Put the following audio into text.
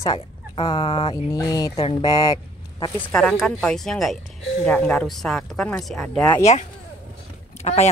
Ini turn back. Tapi sekarang kan toysnya nggak rusak. Tuh kan masih ada ya. Apa yang